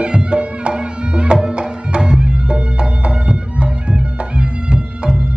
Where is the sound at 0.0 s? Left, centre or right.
Right.